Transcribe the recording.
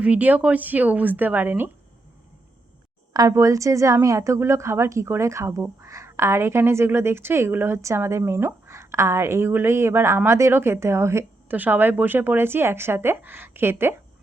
Video করছি ও বুঝতে পারেনি, আর বলছে যে আমি এতগুলো খাবার কি করে খাবো। আর এখানে যেগুলো দেখছো এগুলো হচ্ছে আমাদের মেনু, আর এইগুলোই এবার আমাদেরও খেতে হবে। তো সবাই বসে পড়েছি একসাথে খেতে।